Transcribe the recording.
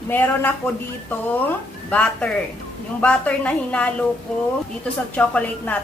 Meron ako dito butter. Yung butter na hinalo ko dito sa chocolate na.